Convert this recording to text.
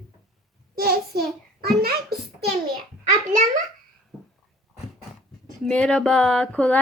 Neyse, onlar istemiyor. Ablama Merhaba, kolay.